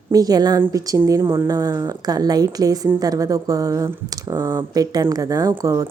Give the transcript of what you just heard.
మీకు ఎలా అనిపించింది? మొన్న లైట్లు వేసిన తర్వాత ఒక పెట్టాను కదా ఒక.